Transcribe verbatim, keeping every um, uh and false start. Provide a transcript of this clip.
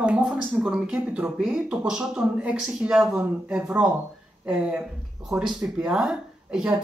Ομόφωνα στην Οικονομική Επιτροπή το ποσό των έξι χιλιάδων ευρώ ε, χωρίς ΦΠΑ για